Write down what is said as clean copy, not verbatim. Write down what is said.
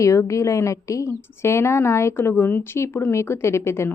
యోగ్యులైనట్టి సేనానాయకుల గురించి ఇప్పుడు మీకు తెలిపెదను.